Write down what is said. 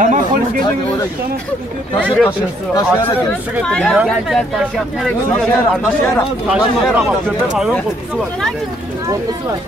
Hemen polis geliyor. Taşıyarak, su getirin ya. Gel gel taşıyarak. Nereye götürüyorsun? Taşıyarak, taşıyarak. Taşıyarak. Köpek hayvan korkusu var. Korkusu var.